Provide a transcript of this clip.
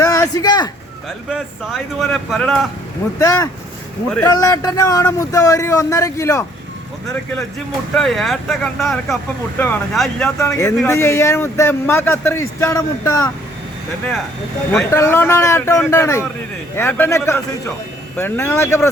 ആശിക. കൽബേ Zayed പോലെ പരടാ. മുത്ത, മുട്ടുള്ള ഏട്ടനെ വേണം മുത്ത, ഒരു 1.5 കിലോ. 1.5 കിലോ ഇജ്ജ് മുട്ട ഏട്ട കണ്ടാ എനക്ക് അപ്പം മുട്ട വേണം. ഞാൻ ഇല്ലാത്താണെങ്കിൽ എന്ത് ചെയ്യാൻ മുത്ത, ഉമ്മാക്ക് അത്ര ഇഷ്ടാണ് മുട്ട. തന്നെയാ. മുട്ടുള്ളോണ്ടാണ് ഏട്ടൻ ഉണ്ടാണ്. ഏട്ടനെ പ്രസവിച്ചോ? പെണ്ണുങ്ങളൊക്കെ.